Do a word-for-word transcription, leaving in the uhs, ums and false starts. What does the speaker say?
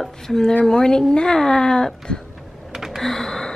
From their morning nap.